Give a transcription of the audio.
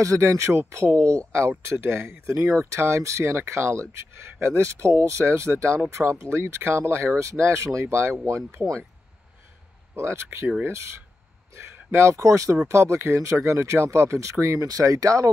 Presidential poll out today, the New York Times Siena College. And this poll says that Donald Trump leads Kamala Harris nationally by 1 point. Well, that's curious. Now, of course, the Republicans are going to jump up and scream and say, Donald